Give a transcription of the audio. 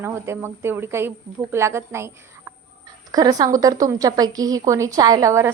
होते, मग तेवढी काही भूक लागत नाही. खरं सांगू तर तुमच्यापैकीही कोणी चाय लवर.